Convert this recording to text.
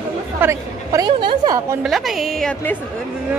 Pareho na lang sa akon. Bala kay at least.